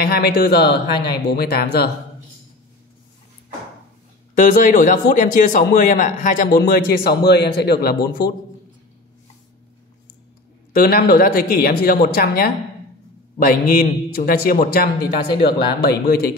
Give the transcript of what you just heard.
24 giờ, 2 ngày 48 giờ. Từ giây đổi ra phút em chia 60 em ạ. 240 chia 60 em sẽ được là 4 phút. Từ năm đổi ra thế kỷ em chia ra 100 nhé. 7.000 chúng ta chia 100 thì ta sẽ được là 70 thế.